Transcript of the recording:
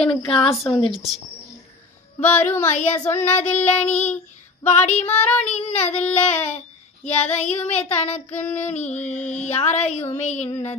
எனக்கு ஆசை வந்துடுச்சு. வறுமைய சொன்னதில்ல நீ, வாடி மரம் நின்னதில்ல, எதையுமே தனக்குன்னு நீ யாரையுமே.